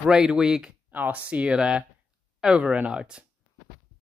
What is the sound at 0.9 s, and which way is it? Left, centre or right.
Speech, right.